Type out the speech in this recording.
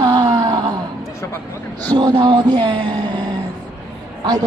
Show the audience. I